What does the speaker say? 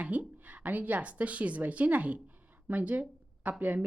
नाही आणि जास्त शिजवायची नाही, म्हणजे आपल्या.